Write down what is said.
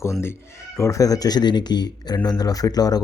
ఉంది. Road face వచ్చేసి దీనికి 200 ఫీట్ల వరకు.